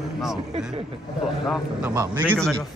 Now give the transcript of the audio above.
そうね。そうだな。だからまあめげずに。